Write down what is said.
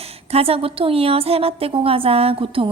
가자 고통이여, 살맛대고 가자. 고통은.